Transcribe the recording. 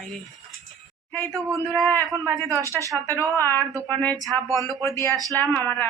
এই তো বন্ধুরা, এখন বাজে 10টা 17, আর দোকানের ঝাঁপ বন্ধ করে দিয়ে আসলাম। আমার।